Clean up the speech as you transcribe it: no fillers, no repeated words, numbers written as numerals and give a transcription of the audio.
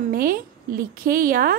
में लिखे या।